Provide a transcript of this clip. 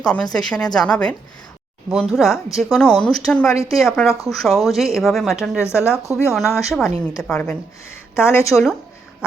Comment সেকশানে জানাবেন। বন্ধুরা, যে কোনো অনুষ্ঠান বাড়িতে আপনারা খুব সহজেই এভাবে মাটন রেজালা খুবই অনায়াসে বানিয়ে নিতে পারবেন। তাহলে চলুন।